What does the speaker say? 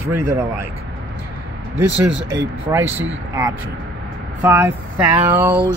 Three that I like. This is a pricey option. 5,000.